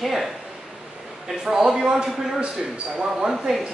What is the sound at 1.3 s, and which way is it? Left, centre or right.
Speech, centre.